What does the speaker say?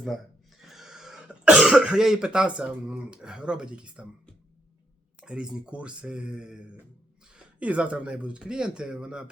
Знаю. Я її питався, робить якісь там різні курси. І завтра в неї будуть клієнти, вона.